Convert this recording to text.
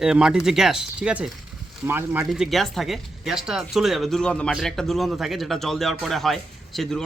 মাটির যে গ্যাস, ঠিক আছে, মাটির যে গ্যাস থাকে, গ্যাসটা চলে যাবে, দুর্গন্ধ, মাটির একটা দুর্গন্ধ থাকে যেটা জল দেওয়ার পরে হয়, সেই দুর্গন্ধ।